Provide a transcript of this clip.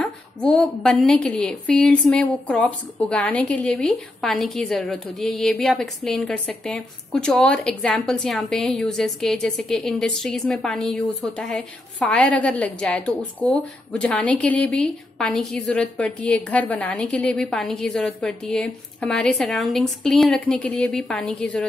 वो बनने के लिए, फील्ड्स में वो क्रॉप्स उगाने के लिए भी पानी की जरूरत होती है। ये भी आप एक्सप्लेन कर सकते हैं। कुछ और एग्जाम्पल्स यहाँ पे हैं यूजेस के, जैसे कि इंडस्ट्रीज में पानी यूज होता है, फायर अगर लग जाए तो उसको बुझाने के लिए भी पानी की जरूरत पड़ती है, घर बनाने के लिए भी पानी की जरूरत पड़ती है, हमारे सराउंडिंग्स क्लीन रखने के लिए भी पानी की जरूरत।